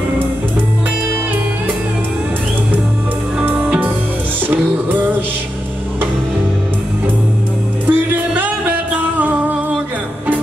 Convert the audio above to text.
So hush, pretty baby, don't.